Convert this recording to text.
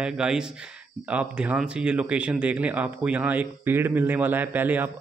Guys आप ध्यान से ये लोकेशन देख लें, आपको यहाँ एक पेड़ मिलने वाला है। पहले आप